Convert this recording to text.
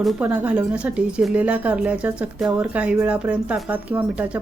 कडूपणा घालवण्यासाठी चिरलेल्या कारल्याच्या चकत्यावर काही वेळापर्यंत ताकात किंवा मिठाच्या.